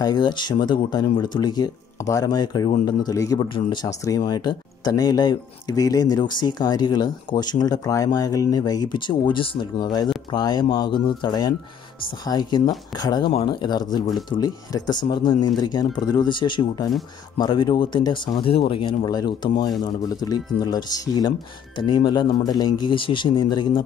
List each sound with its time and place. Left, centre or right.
0.0 s a man's voice: centre